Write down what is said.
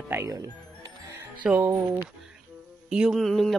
Yun. So, yung nung